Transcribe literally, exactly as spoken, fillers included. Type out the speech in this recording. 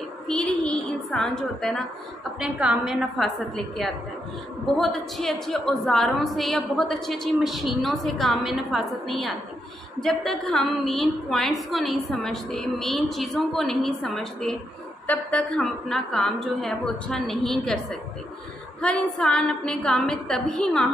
फिर ही इंसान जो होता है ना, अपने काम में नफासत लेके आता है। बहुत अच्छे अच्छे औज़ारों से या बहुत अच्छी अच्छी मशीनों से काम में नफासत नहीं आती। जब तक हम मेन पॉइंट्स को नहीं समझते, मेन चीज़ों को नहीं समझते, तब तक हम अपना काम जो है वो अच्छा नहीं कर सकते। हर इंसान अपने काम में तभी माहिर।